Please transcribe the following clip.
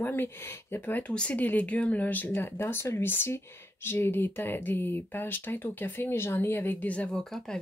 Mais il peut être aussi des légumes, là. Dans celui-ci, j'ai des pages teintes au café, mais j'en ai avec des avocats.